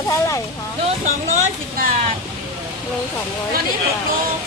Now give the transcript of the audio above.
เท่าไหร่คะ โล210 บาท โล200 ตอนนี้6 โล